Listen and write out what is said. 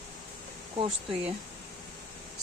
Коштує.